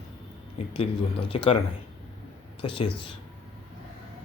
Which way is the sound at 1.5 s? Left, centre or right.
Left.